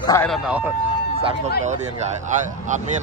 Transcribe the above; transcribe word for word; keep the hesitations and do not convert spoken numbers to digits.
I don't know. Sang the Cambodian guy. I I mean.